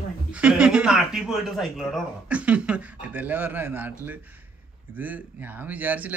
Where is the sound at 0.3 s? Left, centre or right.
Centre.